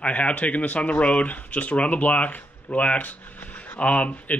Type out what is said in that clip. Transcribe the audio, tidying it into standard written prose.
I have taken this on the road, just around the block, relax. It